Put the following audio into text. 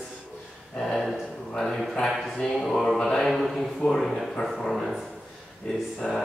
And when I'm practicing, or what I'm looking for in a performance is